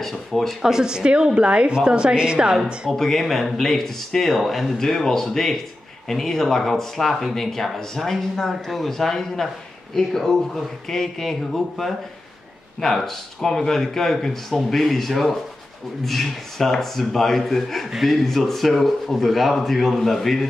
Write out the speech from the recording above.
Of Voice Als het stil blijft, dan zijn ze stout. Op een gegeven moment bleef het stil en de deur was dicht. En Isa lag al te slapen. Ik denk, ja, waar zijn ze nou toch? Waar zijn ze nou? Ik overal gekeken en geroepen. Nou, toen kwam ik uit de keuken en toen stond Billy zo. Die zaten ze buiten. Billy zat zo op de raam, want die wilde naar binnen.